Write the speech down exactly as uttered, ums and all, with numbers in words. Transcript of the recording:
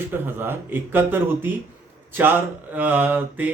हजार एकाहत्तर होती चार ते.